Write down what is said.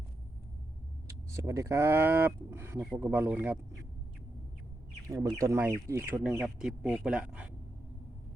สวัสดีครับ มาพบกับบอลลูนครับ เบิ่งต้นไม้อีกชุดหนึ่งครับที่ปลูกไปแล้ว